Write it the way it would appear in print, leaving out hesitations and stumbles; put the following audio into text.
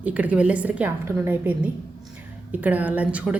ఇక్కడికి వెళ్ళేసరికి ఆఫ్టర్నూన్ అయిపోయింది. ఇక్కడ లంచ్ కూడా.